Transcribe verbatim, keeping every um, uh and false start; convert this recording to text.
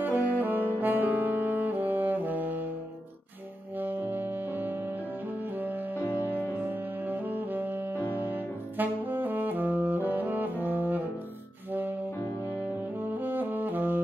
(no speech)